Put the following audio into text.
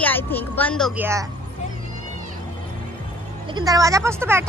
I think बंद हो गया है, लेकिन दरवाजा पास तो बैठा।